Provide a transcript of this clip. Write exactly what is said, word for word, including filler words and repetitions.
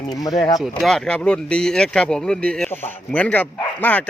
นิมมาด้วยครับ สุดยอดครับรุ่น ดี เอ็กซ์ ครับผมรุ่น ดี เอ็กซ์ เหมือนกับมห